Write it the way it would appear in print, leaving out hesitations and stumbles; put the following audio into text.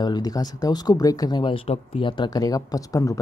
Level भी दिखा सकता है। उसको ब्रेक करने के बाद स्टॉक की यात्रा करेगा 55 रुपये।